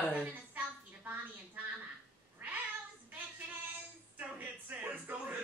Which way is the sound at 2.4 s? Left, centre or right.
Right.